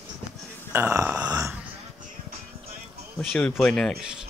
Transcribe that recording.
What should we play next?